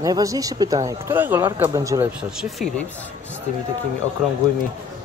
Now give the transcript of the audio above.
Najważniejsze pytanie, która golarka będzie lepsza? Czy Philips z tymi takimi okrągłymi